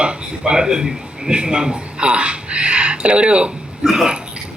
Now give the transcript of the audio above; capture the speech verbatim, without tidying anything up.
പരാതി നൽകിയിരുന്നു. അന്വേഷണം കാണുമോ? ആ, അല്ല, ഒരു.